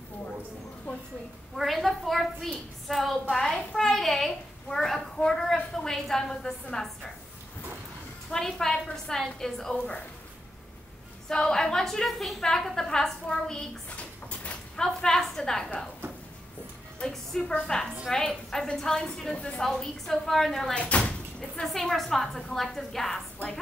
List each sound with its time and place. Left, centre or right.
1.6 s a woman's voice: centre
8.3 s a woman's voice: centre
11.2 s a woman's voice: centre
14.8 s a woman's voice: centre
17.1 s a woman's voice: centre
19.3 s speech: left
19.6 s a woman's voice: centre
20.7 s speech: left
21.6 s a woman's voice: centre